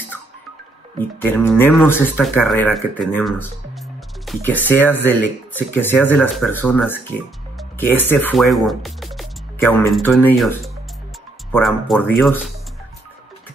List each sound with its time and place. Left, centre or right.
0.9 s speech: centre